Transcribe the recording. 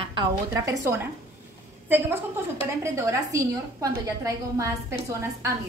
A otra persona. Seguimos con consultora emprendedora senior cuando ya traigo más personas a mi